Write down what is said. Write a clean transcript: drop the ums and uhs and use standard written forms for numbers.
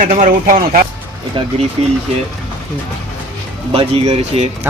તમારે ઉઠાવવાનો થાય. એક આ ગ્રીફિલ છે, બાજીગર છે.